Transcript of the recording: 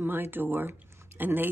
My door, and they